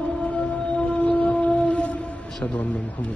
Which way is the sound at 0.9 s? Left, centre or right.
Left.